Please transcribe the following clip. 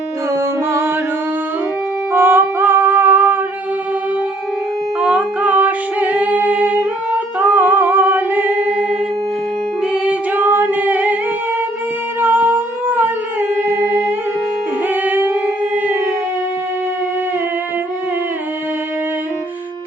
তোমার অপার আকাশের তলে বিজনে বিরলে হে।